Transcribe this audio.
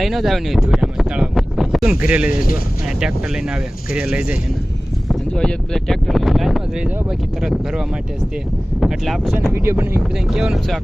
લઈને જ આવવાની હોય ધૂળામાં તળાવમાં. શું ઘરે લઈ જાય? જો અહીંયા ટ્રેક્ટર લઈને આવે, ઘરે લઈ જાય એના. અને જો અહીંયા બધા ટ્રેક્ટર લઈને લાઈનમાં જ રહી જાવ, બાકી તરત ભરવા માટે જ તે. એટલે આપણે છે ને વિડીયો બનાવી બધાને કહેવાનું છે.